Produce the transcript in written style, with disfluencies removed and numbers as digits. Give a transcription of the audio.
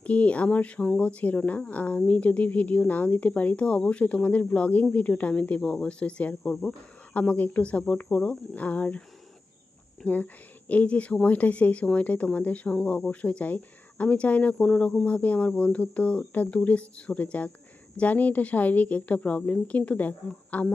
কি আমার সঙ্গ ছেড়ো না। আমি যদি ভিডিও নাও দিতে পারি তো অবশ্যই তোমাদের ব্লগিং ভিডিওটা আমি দেবো, অবশ্যই শেয়ার করব। আমাকে একটু সাপোর্ট করো। আর এই যে সময়টাই, সেই সময়টাই তোমাদের সঙ্গ অবশ্যই চাই। আমি চাই না কোনো রকমভাবে আমার বন্ধুত্বটা দূরে সরে যাক। জানি এটা শারীরিক একটা প্রবলেম, কিন্তু দেখো আমার।